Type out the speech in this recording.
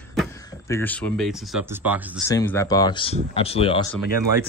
Bigger swim baits and stuff. This box is the same as that box. Absolutely awesome. Again, lights.